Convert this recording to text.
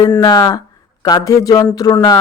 না, কাঁধে যন্ত্রণা।